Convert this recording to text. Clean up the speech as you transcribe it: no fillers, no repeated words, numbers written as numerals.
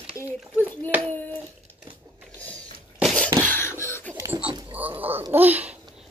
Et pouce bleu.